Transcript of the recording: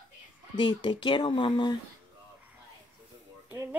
Di, te quiero, mamá.